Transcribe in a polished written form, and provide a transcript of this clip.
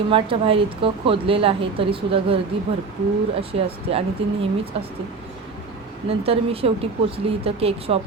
डीमार्टच्या बाहेर इतकं खोदलेलं आहे, तरीसुद्धा गर्दी भरपूर अशी असते आणि ती नेहमीच असते. नंतर मी शेवटी पोचली इथं केक शॉप.